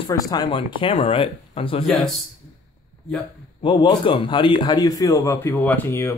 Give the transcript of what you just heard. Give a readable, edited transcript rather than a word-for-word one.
First time on camera, right? On social media? Yes. Yep. Well, welcome. How do you feel about people watching you?